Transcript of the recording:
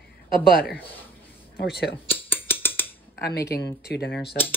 of butter, or two. I'm making two dinners, so.